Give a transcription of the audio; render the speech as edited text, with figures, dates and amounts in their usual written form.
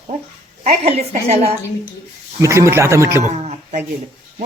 होय? काय खाल्लीस कशाला? मिटली मिटली, आता मिटलं बघ. हा, आत्ता गेलं.